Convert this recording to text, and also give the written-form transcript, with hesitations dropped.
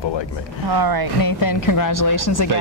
Like me. All right, Nathan, congratulations again.